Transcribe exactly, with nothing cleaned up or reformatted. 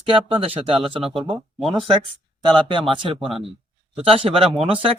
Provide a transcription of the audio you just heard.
আজকে আপনাদের সাথে আলোচনা করব মনোসেক্স তেলাপিয়া মাছের পোনা নিয়ে। তো চাষি ভাইরা, মনোসেক্স।